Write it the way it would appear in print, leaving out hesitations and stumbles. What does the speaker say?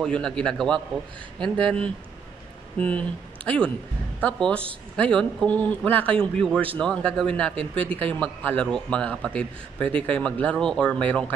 Yun ang ginagawa ko. And then, ayun. Tapos, ngayon, kung wala kayong viewers, no, ang gagawin natin, pwede kayong magpalaro, mga kapatid. Pwede kayong maglaro or mayroon.